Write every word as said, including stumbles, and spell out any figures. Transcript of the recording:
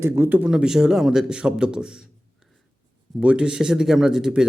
একটি গুরুত্বপূর্ণ বিষয় হলো আমাদের শব্দকোষ। বইটির শেষের দিকে আমরা যেটি পেয়ে।